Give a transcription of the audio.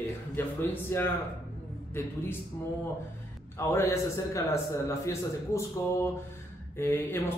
De afluencia de turismo. Ahora ya se acercan las fiestas de Cusco. Hemos